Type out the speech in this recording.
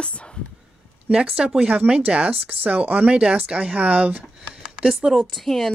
Next up we have my desk. So on my desk I have this little tin.